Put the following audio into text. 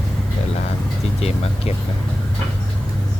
แต่ร้าน GJ Market นะ